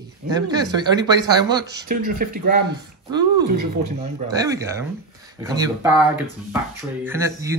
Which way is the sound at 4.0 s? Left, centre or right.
Centre.